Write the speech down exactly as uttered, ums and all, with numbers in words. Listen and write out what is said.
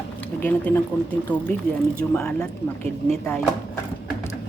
Lagyan natin ng konting tubig. Yan, medyo maalat, makidney tayo.